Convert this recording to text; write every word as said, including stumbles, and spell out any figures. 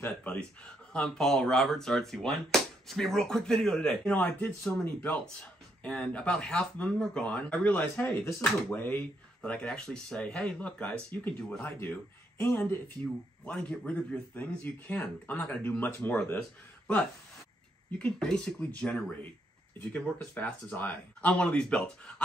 That, buddies. I'm Paul Roberts, Artsy One. It's gonna be a real quick video today. You know, I did so many belts and about half of them are gone. I realized, hey, this is a way that I could actually say, hey, look, guys, you can do what I do. And if you want to get rid of your things, you can. I'm not gonna do much more of this, but you can basically generate, if you can work as fast as I, on one of these belts.